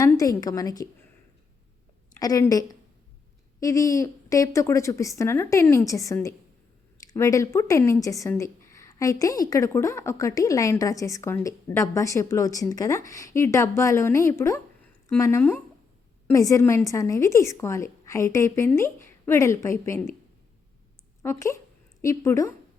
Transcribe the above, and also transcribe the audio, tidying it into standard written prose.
అంతే, ఇంకా మనకి రెండే. ఇది టేప్తో కూడా చూపిస్తున్నాను. 10 ఇంచెస్ ఉంది వెడల్పు, 10 ఇంచెస్ ఉంది. అయితే ఇక్కడ కూడా ఒకటి లైన్ డ్రా చేసుకోండి. డబ్బా షేప్లో వచ్చింది కదా, ఈ డబ్బాలోనే ఇప్పుడు మనము మెజర్మెంట్స్ అనేవి తీసుకోవాలి. హైట్ అయిపోయింది, వెడల్పు అయిపోయింది. ఓకే, ఇప్పుడు